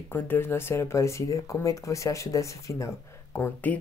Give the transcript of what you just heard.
Com Deus Nossa Senhora Aparecida, comente o que você achou dessa final. Com o título.